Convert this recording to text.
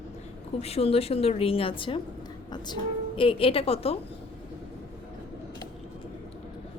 খুব সুন্দর সুন্দর রিং আছে। আচ্ছা, এটা কত?